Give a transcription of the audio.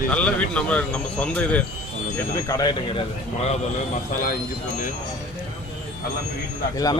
நல்ல வீட்டு நம்ம சொந்த இது, எதுவுமே கடை ஐட்டம் கிடையாது. மிளகாத்தூள், மசாலா, இஞ்சி பூண்டு எல்லாமே வீட்டில். எல்லாமே.